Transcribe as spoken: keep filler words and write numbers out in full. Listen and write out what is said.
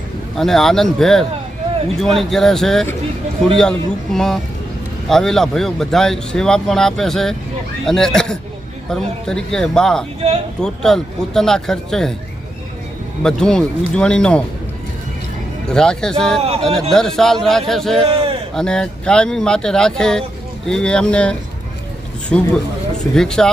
અને આનંદભેર ઉજવણી કરે છે. ખોડિયાર ગ્રુપમાં આવેલા ભાઈઓ બધાય સેવા પણ આપે છે અને પ્રમુખ તરીકે બા ટોટલ પોતાના ખર્ચે બધું ઉજવણીનો રાખે છે અને દર સાલ રાખે છે અને કાયમી માટે રાખે એવી એમને શુભ શુભેચ્છા.